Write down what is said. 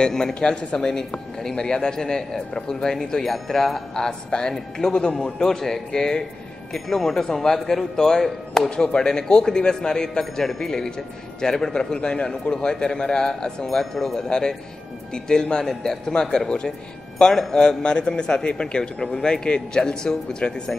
મને ખ્યાલ છે સમયની ઘણી મર્યાદા છે ને પ્રફુલભાઈની તો યાત્રા, આ સ્પેન એટલો બધો મોટો છે કે કેટલો મોટો સંવાદ કરું તોય ઓછો પડે ને કોક દિવસ મારે એ તક ઝડપી લેવી છે. જ્યારે પણ પ્રફુલભાઈને અનુકૂળ હોય ત્યારે મારે આ સંવાદ થોડો વધારે ડિટેલમાં અને ડેપ્થમાં કરવો છે. પણ મારે તમને સાથે એ પણ કહેવું છે પ્રફુલભાઈ કે જલસો ગુજરાતી.